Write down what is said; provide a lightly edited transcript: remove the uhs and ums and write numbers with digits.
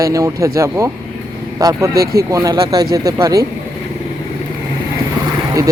লাইনে উঠে যাব, তারপর দেখি কোন এলাকায় যেতে পারি।